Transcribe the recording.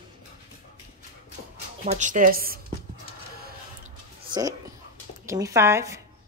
Watch this. Sit. Give me 5.